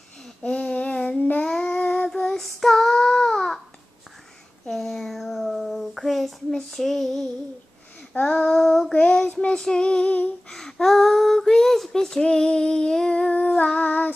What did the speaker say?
And never stop. Oh, Christmas tree, oh, Christmas tree, oh, Christmas tree, you are.